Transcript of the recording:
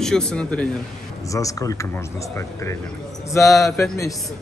Учился на тренера. За сколько можно стать тренером? За 5 месяцев.